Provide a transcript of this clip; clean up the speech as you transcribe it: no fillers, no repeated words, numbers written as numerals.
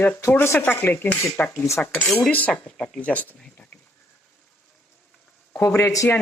थोडंसं टाकले, किंचित टाकली साखर, एवढीच साखर टाकली, जास्त नाही टाकली. खोबऱ्याची.